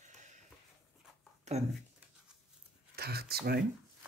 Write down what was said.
Dann Tag 2.